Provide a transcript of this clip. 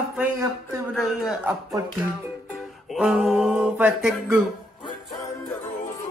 Over the go.